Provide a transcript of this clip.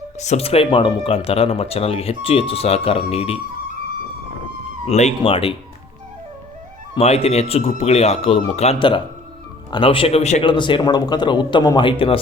Subscribe ಮಾಡೋ ಮುಖಾಂತರ ನಮ್ಮ ಚಾನಲ್ಗೆ ಹೆಚ್ಚು ಹೆಚ್ಚು ಸಹಕಾರ ನೀಡಿ, ಲೈಕ್ ಮಾಡಿ, ಮಾಹಿತಿನ ಹೆಚ್ಚು ಗ್ರೂಪ್ಗಳಿಗೆ ಹಾಕೋದ್ರ ಮುಖಾಂತರ, ಅನವಶ್ಯಕ ವಿಷಯಗಳನ್ನು ಶೇರ್ ಮಾಡೋ ಮುಖಾಂತರ ಉತ್ತಮ ಮಾಹಿತಿನ.